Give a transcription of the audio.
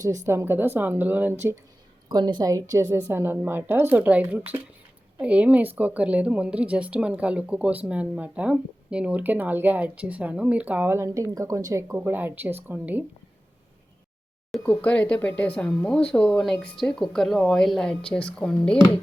ఇస్తాం కదా, సో అందులో నుంచి కొన్ని సైడ్ చేసేసాను అనమాట. So dry fruits ఏం వేసుకోకర్లేదు, ముందు జస్ట్ మనకు ఆ లుక్ కోసమే అనమాట. నేను ఊరికే నాలుగే యాడ్ చేశాను, మీరు కావాలంటే ఇంకా కొంచెం ఎక్కువ కూడా యాడ్ చేసుకోండి. కుక్కర్ అయితే పెట్టేసాము. సో నెక్స్ట్ కుక్కర్లో ఆయిల్ యాడ్ చేసుకోండి.